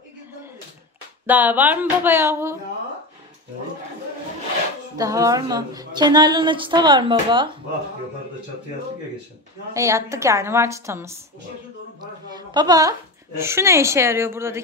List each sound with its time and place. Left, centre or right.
1.2 s a woman's voice: centre
4.9 s a woman's voice: centre
9.8 s a woman's voice: centre